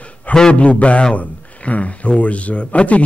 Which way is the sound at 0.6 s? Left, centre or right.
Left.